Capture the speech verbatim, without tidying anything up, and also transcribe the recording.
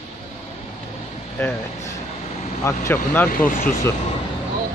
Evet. Akçapınar Tostçusu.